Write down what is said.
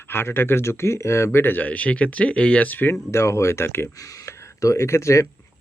Heart অ্যাটাকের ঝুঁকি বেড়ে যায়। সেই ক্ষেত্রে এই অ্যাসপিরিন দেওয়া হয়ে থাকে। তো এক্ষেত্রে।